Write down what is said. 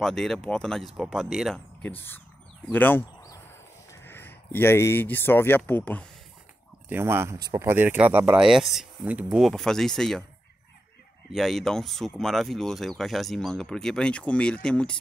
Despadeira, bota na despolpadeira aqueles grão. E aí dissolve a polpa. Tem uma despolpadeira aqui lá da Braes, muito boa para fazer isso aí, ó. E aí dá um suco maravilhoso aí o cajazinho manga, porque pra gente comer ele tem muito